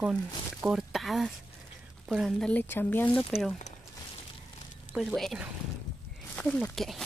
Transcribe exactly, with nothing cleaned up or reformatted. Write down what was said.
Con cortadas por andarle chambeando, pero pues bueno, es lo que hay.